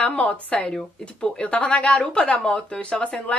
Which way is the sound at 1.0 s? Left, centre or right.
Left.